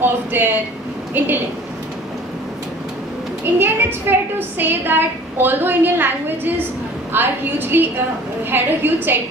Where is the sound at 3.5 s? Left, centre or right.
Right.